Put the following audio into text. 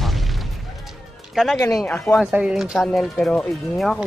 Kana ganing ako ang sariling channel pero inyo ako.